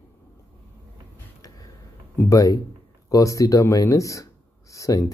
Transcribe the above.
By cos theta minus sin.